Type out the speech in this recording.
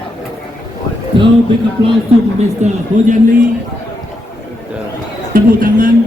So big applause to Mr. Ho Jan Lee. Tepuk tangan.